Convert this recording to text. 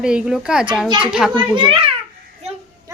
এইগুলো কাজ আর হচ্ছে ঠাকুর পুজো।